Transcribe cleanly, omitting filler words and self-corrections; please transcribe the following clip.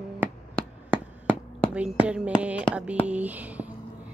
Winter में अभी।